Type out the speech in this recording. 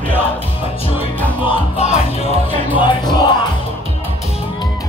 Почуй, come on, понюхай мой.